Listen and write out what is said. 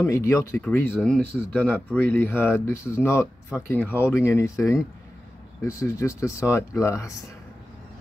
Some idiotic reason, this is done up really hard. This is not fucking holding anything. This is just a sight glass.